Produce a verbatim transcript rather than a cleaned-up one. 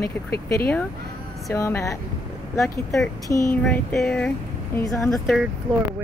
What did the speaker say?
Make a quick video. So I'm at Lucky thirteen right there, and he's on the third floor.